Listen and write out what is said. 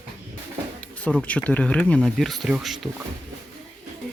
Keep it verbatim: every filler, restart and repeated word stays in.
сорок чотири гривні набір з трьох штук.